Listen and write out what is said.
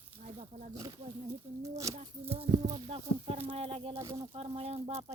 आई बापाला बी दुखवायचं नाही. इथून निवड दाखविलं, निवड दाखवून करमाळ्याला गेला, दोन करमाळ्याहून बापा.